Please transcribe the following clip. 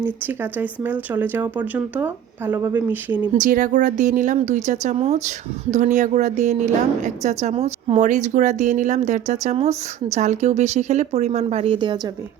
নিচ্ছি, কাঁচা স্মেল চলে যাওয়া পর্যন্ত ভালোভাবে মিশিয়ে নিব। জিরা গুঁড়া দিয়ে নিলাম 2 চা চামচ, ধনিয়া গুঁড়া দিয়ে নিলাম 1 চা চামচ, মরিচ গুঁড়া দিয়ে নিলাম 1.5 চা চামচ। ঝাল কেউ বেশি খেলে পরিমাণ বাড়িয়ে দেওয়া যাবে।